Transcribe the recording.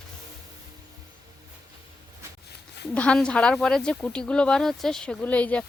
ধান ঝাড়ার পরে যে কুটিগুলো বার হচ্ছে সেগুলো এই যে।